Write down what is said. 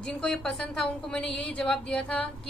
जिनको ये पसंद था उनको मैंने यही जवाब दिया था कि।